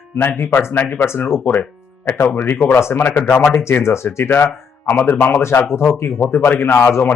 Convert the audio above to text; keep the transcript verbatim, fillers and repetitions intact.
Ninety percent ninety পার্সেন্টের উপরে একটা রিকভার আছে, মানে একটা ড্রামাটিক চেঞ্জ আছে, যেটা আমাদের বাংলাদেশে আর কোথাও কি হতে পারে কিনা আজও আমার।